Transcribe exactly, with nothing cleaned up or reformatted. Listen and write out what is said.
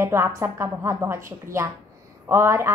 तो आप सबका बहुत बहुत शुक्रिया। और।